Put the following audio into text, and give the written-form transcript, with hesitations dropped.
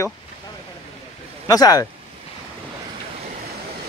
No sabe.